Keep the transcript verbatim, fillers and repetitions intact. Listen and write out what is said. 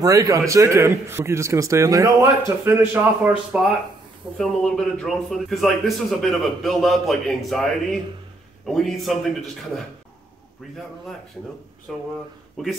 Break on chicken. Pookie just gonna stay in there? You know what? To finish off our spot, we'll film a little bit of drone footage. Because like this was a bit of a build up, like anxiety, and we need something to just kind of breathe out and relax, you know? So uh, we'll get